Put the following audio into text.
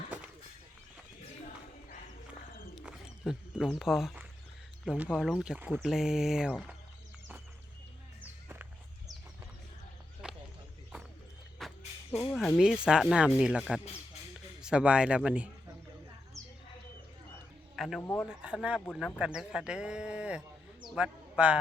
หลวงพ่อ หลวงพ่อลงจากกุฏิแล้ว โอ้ หามีสระน้ำนี่ละก็สบายแล้วบัดนี้ อนุโมทนาบุญนำกันเด้อค่ะเด้อ วัดป่า